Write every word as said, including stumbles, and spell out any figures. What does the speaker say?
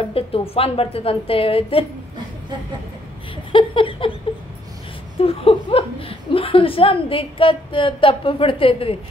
ದೊಡ್ಡ ತೂಫಾನ್ ಬರ್ತದಂತ ಹೇಳ್ತೀನಿ. ಮನುಷ್ಯನ ದಿಕ್ಕ ತಪ್ಪಿ ಬಿಡ್ತೈತ್ರಿ.